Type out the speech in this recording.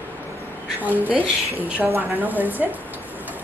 সন্দেশ, এইসব বানানো হয়েছে।